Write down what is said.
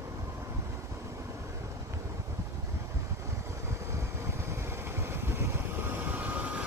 (no speech)